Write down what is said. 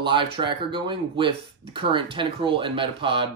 Live tracker going with the current Tentacruel and Metapod.